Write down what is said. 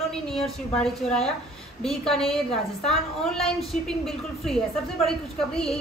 Near Shivbari चौराया, Bikaner, Rajasthan. Online shipping बिल्कुल free है। सबसे बड़ी खुशखबरी यही।